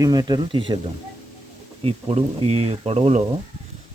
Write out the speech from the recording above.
మీటర్లు తీసేద్దాం. ఈ పొడవులో.